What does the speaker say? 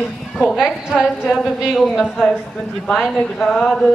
Korrektheit der Bewegung, das heißt, sind die Beine gerade.